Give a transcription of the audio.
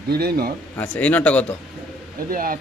দুইটাই নর। আচ্ছা, এই নটটা কত? এটি।